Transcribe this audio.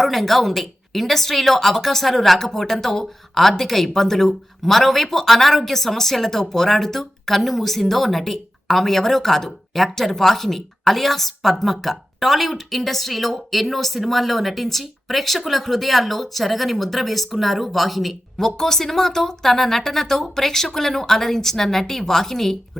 దారుణంగా ఉంది. ఇండస్ట్రీలో అవకాశాలు రాకపోవటంతో ఆర్థిక ఇబ్బందులు, మరోవైపు అనారోగ్య సమస్యలతో పోరాడుతూ కన్నుమూసిందో నటి. ఆమె ఎవరో కాదు, యాక్టర్ వాహిని అలియాస్ పద్మక్క. టాలీవుడ్ ఇండస్ట్రీలో ఎన్నో సినిమాల్లో నటించి ప్రేక్షకుల హృదయాల్లో చెరగని ముద్ర వేసుకున్నారు వాహిని. ఒక్కో సినిమాతో తన నటనతో ప్రేక్షకులను అలరించిన నటి వాహిని.